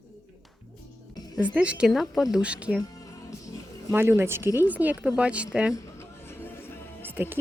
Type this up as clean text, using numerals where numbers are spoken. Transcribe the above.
Знижки на подушки. Малюночки різні, як ви бачите. Ось такі.